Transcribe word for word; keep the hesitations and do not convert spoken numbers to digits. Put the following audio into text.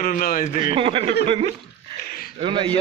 उन्ना।